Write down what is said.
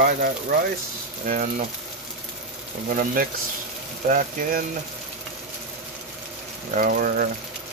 Fry that rice, and we're going to mix back in our